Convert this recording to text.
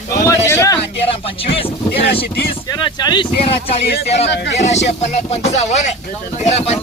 1305, 1325, 1330, 1340, 1340, 1350, 55, 13.